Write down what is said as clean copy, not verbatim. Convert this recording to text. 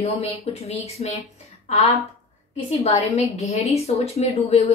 दिनों में, कुछ वीक्स में आप किसी बारे में गहरी सोच में डूबे हुए।